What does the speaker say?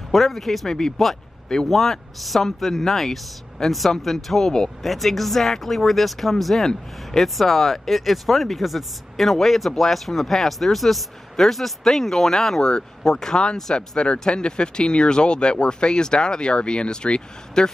Whatever the case may be, but they want something nice and something towable. That's exactly where this comes in. It's funny because it's, in a way, it's a blast from the past. There's this thing going on where concepts that are 10 to 15 years old that were phased out of the RV industry, they're